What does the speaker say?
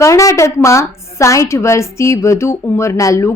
કર્ણાટકમાં 60 વર્ષથી વધુ ઉંમરના લોકો.